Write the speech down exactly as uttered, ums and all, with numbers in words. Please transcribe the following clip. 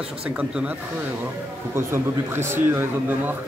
Sur cinquante mètres, et voilà. Faut qu'on soit un peu plus précis dans les zones de marque.